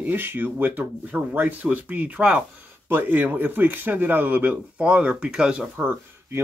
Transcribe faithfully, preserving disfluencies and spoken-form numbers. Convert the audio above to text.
Issue with the, her rights to a speedy trial. But if we extend it out a little bit farther because of her, you know,